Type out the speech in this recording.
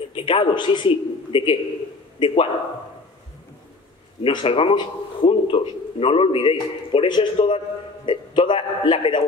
Del pecado, sí, sí. ¿De qué? ¿De cuál? Nos salvamos juntos, no lo olvidéis. Por eso es toda la pedagogía.